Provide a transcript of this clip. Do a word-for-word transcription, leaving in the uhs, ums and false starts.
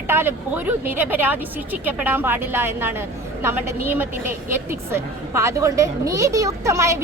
ാലും ഒരു നിരപരാധി ശിക്ഷിക്കപ്പെടാൻ പാടില്ല എന്നാണ് നമ്മുടെ നിയമത്തിന്റെ എത്തിക്സ്. അപ്പൊ അതുകൊണ്ട് നീതിയുക്തമായ.